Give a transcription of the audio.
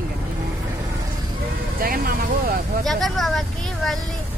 జగన్ మామకు జగన్ మామకి మళ్ళీ.